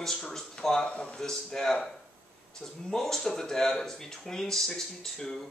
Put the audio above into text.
Whiskers plot of this data. It says most of the data is between 62